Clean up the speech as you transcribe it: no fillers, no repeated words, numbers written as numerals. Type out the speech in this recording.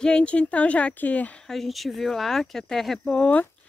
Gente, então já que a gente viu lá que a terra é boa,